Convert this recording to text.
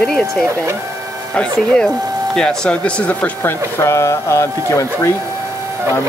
Videotaping. I see you. Yeah, so this is the first print on PQN3. I'm